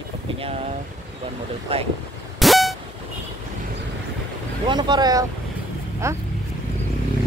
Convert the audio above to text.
Pakainya ban model plank. Gimana Farel? Hah?